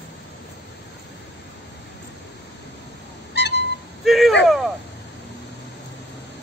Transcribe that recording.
Вперед!